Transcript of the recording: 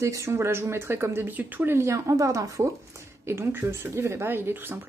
Voilà, je vous mettrai comme d'habitude tous les liens en barre d'infos. Et donc ce livre, eh ben, il est tout simplement